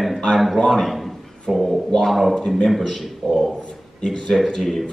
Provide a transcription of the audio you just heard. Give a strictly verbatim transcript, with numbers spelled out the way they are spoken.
And I'm running for one of the membership of executive.